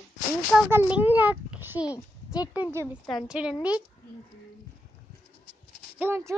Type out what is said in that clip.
ఇంకొక లింగాక్షి చెట్టుని చూపిస్తాను చూడండి. ఇదిగో.